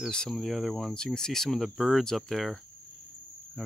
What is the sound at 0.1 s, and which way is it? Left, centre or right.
Speech, centre.